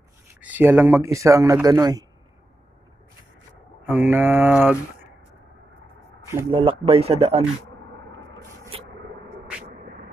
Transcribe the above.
Siya lang mag-isa ang nagano eh. Ang naglalakbay sa daan.